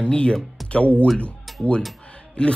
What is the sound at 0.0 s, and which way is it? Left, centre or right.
Speech, left.